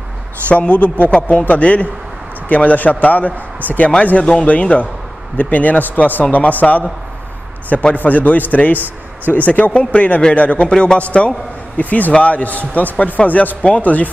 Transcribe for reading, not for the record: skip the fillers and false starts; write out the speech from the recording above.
Só muda um pouco a ponta dele. Esse aqui é mais achatada, esse aqui é mais redondo ainda, ó, dependendo da situação do amassado. Você pode fazer dois, três. Esse aqui eu comprei, na verdade. Eu comprei o bastão e fiz vários. Então você pode fazer as pontas de